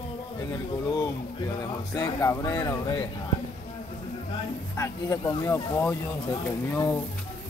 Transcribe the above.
En el columpio de José Cabrera Oreja. Aquí se comió pollo, se comió.